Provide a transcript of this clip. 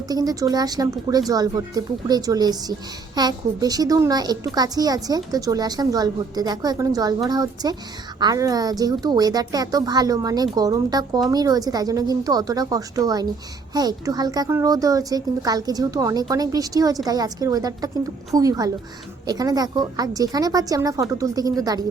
কিন্তু চলে আসলাম পুকুরে জল ভরতে, পুকুরে চলে এসেছি। হ্যাঁ, খুব বেশি দূর নয়, একটু কাছেই আছে। তো চলে আসলাম জল ভরতে। দেখো এখানে জল ভরা হচ্ছে। আর যেহেতু ওয়েদারটা এত ভালো, মানে গরমটা কমই রয়েছে, তাই জন্য কিন্তু অতটা কষ্ট হয়নি। হ্যাঁ, একটু হালকা এখন রোদ হয়েছে, কিন্তু কালকে যেহেতু অনেক অনেক বৃষ্টি হয়েছে, তাই আজকের ওয়েদারটা কিন্তু খুবই ভালো। এখানে দেখো, আর যেখানে পাচ্ছি আমরা ফটো তুলতে কিন্তু দাঁড়িয়ে।